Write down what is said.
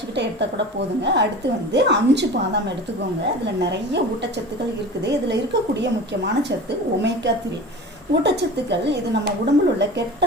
கிட்ட எடுத்தால் கூட போதுங்க. அடுத்து வந்து 5 பாதாம் எடுத்துக்கோங்க. அதில் நிறைய ஊட்டச்சத்துக்கள் இருக்குது. இதில் இருக்கக்கூடிய முக்கியமான சத்து ஒமேகா 3 ஊட்டச்சத்துக்கள். இது நம்ம உடம்புல உள்ள கெட்ட